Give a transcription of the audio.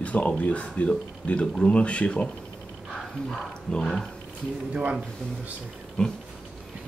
It's not obvious. Did the groomer shave off? No. You don't want to save. Hmm?